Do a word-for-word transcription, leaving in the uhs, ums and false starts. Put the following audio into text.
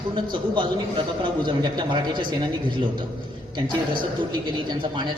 पूर्ण चहू बाजूनी प्रतापराव गुजर म्हणजे आपल्या मराठ्याच्या सेनांनी घेरलं होतं. त्यांची रसद तोडली गेली, त्यांचा पाण्याचा.